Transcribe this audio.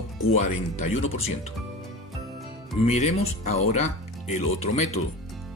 41%. Miremos ahora el otro método.